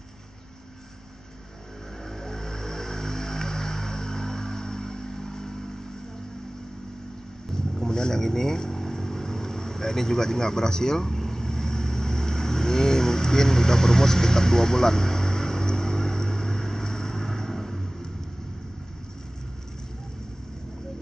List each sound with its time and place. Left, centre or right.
2.0 s vehicle: centre
7.5 s vehicle: left